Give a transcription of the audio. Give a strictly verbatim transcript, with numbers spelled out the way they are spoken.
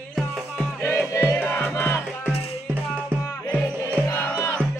Rama. Jai Jai Rama. Jai Rama. Jai Jai Rama.